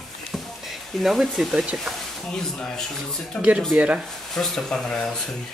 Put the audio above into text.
И новый цветочек. Не знаю, что за цветок. Гербера. Просто понравился мне.